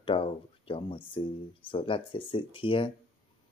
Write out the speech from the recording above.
rau cov mos txwv xuas laj txiam xwm thiab.